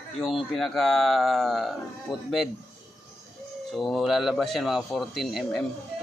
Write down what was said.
Yung pinaka footbed. So lalabas yan mga 14 mm.